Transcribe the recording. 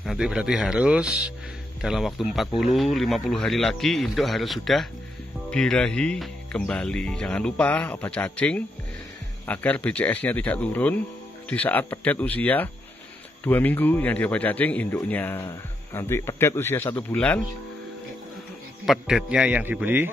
Nanti berarti harus dalam waktu 40-50 hari lagi induk harus sudah birahi kembali. Jangan lupa obat cacing agar BCS-nya tidak turun di saat pedet usia 2 minggu yang diobat cacing induknya. Nanti pedet usia 1 bulan, pedetnya yang diberi.